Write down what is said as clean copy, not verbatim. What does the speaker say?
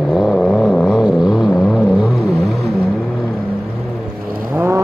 (no speech)